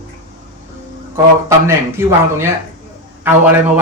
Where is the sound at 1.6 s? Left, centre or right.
Centre.